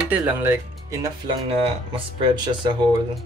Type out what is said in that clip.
Konti lang, like enough lang na ma-spread siya sa whole.